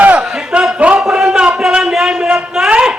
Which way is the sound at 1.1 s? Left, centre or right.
Centre.